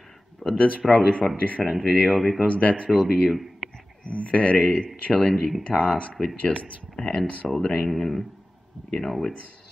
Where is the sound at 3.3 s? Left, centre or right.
Centre.